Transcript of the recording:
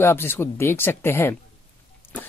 आप इसको देख सकते हैं।